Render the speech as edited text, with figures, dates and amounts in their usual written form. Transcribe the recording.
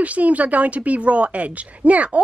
Seams are going to be raw edge. Now,